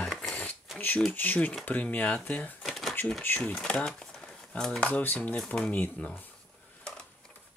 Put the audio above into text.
Чуть-чуть прим'яти, чуть-чуть, так, але зовсім непомітно.